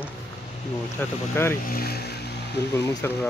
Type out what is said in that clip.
نو چاته پکاري بالکل موږ سره.